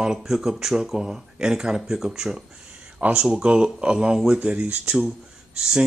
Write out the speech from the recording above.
Pickup truck or any kind of pickup truck. Also will go along with that these two.